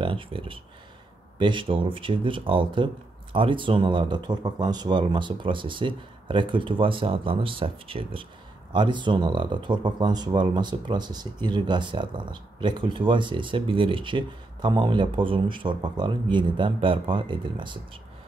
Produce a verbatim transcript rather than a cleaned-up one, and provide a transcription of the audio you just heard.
Rəng verir. beş doğru fikirdir. altı. Arid zonalarda torpaqların suvarılması prosesi rekultivasiya adlanır, səhv fikirdir. Arid zonalarda torpaqların suvarılması prosesi irriqasiya adlanır. Rekultivasiya isə bilirik ki, tamamilə pozulmuş torpaqların yenidən bərpa edilməsidir.